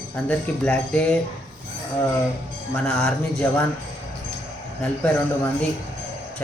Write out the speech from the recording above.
అందరికీ black day. మన army జవాన్ 42 మంది.